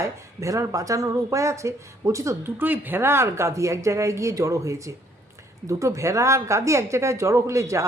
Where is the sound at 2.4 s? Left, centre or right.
Right.